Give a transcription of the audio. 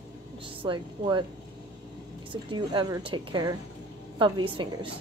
Just like, what? He's like, do you ever take care of these fingers?